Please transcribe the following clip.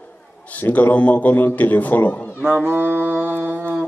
Sunkalo makɔnɔ tele fɔlɔ. Naamu.